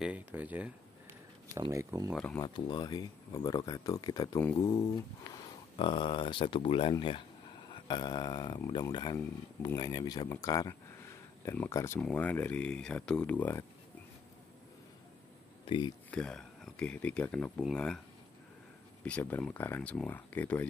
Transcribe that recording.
Oke, itu aja. Assalamualaikum warahmatullahi wabarakatuh. Kita tunggu 1 bulan ya. Mudah-mudahan bunganya bisa mekar dan mekar semua dari 1, 2, 3. Oke, 3 kenop bunga bisa bermekaran semua. Oke, itu aja.